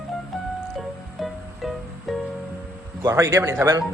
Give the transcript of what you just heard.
กว่าเขาอีกได้ไหมเนี่ยถ้าเบิ่ง